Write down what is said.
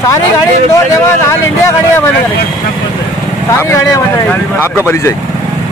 सारी गाड़ी Indore Dewas all India गाड़ियाँ बंद करेंगी, सारी गाड़ियाँ बंद रहेगी। आपका परिचय?